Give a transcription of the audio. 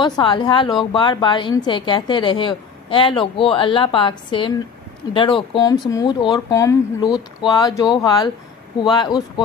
सालेह लोग बार बार इनसे कहते रहे, ऐ लोगो, अल्लाह पाक से डरो। कौम समूद और कौम लूत का जो हाल हुआ उसको।